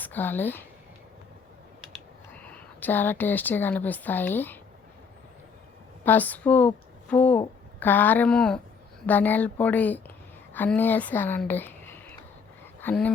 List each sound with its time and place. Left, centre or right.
0.0 s speech: centre
2.3 s speech: centre
6.1 s a woman's voice: centre